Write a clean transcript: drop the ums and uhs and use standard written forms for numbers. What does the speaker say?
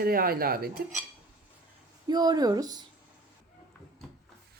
Tereyağı ilave edip yoğuruyoruz.